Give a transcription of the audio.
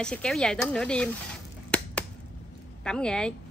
Sẽ kéo dài đến nửa đêm. Tẩm nghệ.